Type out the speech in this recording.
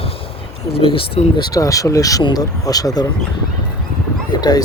Uzbekistan দেশটা আসলে সুন্দর, অসাধারণ। এটা।